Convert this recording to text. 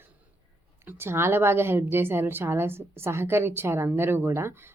చాలా బాగా హెల్ప్ చేశారు, చాలా సహకరించారు అందరూ కూడా.